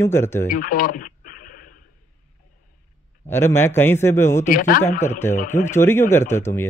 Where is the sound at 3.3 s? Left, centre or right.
Centre.